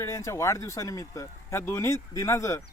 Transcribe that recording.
यांच्या वाढदिवसानिमित्त ह्या दोन्ही दिनाचं.